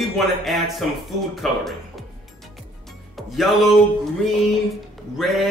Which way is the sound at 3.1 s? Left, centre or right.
Centre.